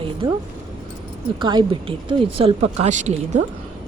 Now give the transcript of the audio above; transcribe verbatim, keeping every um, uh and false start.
ಇದು ಕಾಯಿ ಬಿಟ್ಟಿತ್ತು. ಇದು ಸ್ವಲ್ಪ ಕಾಸ್ಟ್ಲಿ ಇದು.